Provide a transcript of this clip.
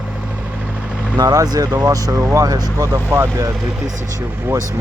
Наразі до вашої уваги Шкода Фабія 2008.